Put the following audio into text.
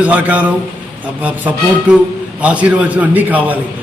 సహకారం, సపోర్టు, ఆశీర్వచనం అన్నీ కావాలి.